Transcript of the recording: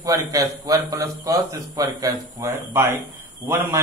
Square का square plus cos square का square by 1।